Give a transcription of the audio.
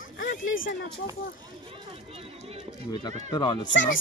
అన్న, ప్లీజ్ అన్న, పో. నువ్వు ఇట్లా కరెక్ట్ రావాలి, వస్తున్నా.